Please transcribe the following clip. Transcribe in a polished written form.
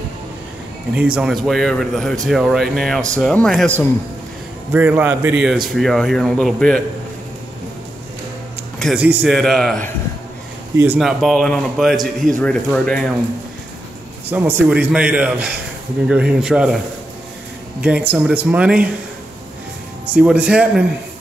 And he's on his way over to the hotel right now. So I might have some very live videos for y'all here in a little bit. Because he said he is not balling on a budget. He is ready to throw down. So I'm gonna see what he's made of. We're gonna go here and try to gank some of this money, see what is happening.